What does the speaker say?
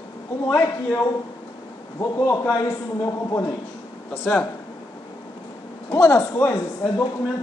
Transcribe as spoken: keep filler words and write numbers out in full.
Como é que eu vou colocar isso no meu componente? Tá certo? Uma das coisas é documentar.